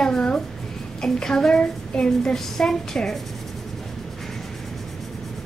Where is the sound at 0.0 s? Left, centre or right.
Centre.